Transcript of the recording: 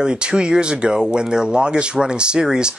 Nearly 2 years ago when their longest-running series,